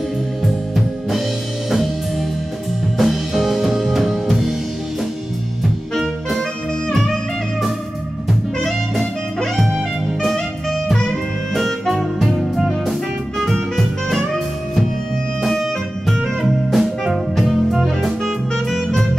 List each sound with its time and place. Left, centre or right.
3.0 s music: centre
5.6 s music: centre
10.2 s music: centre
16.1 s music: centre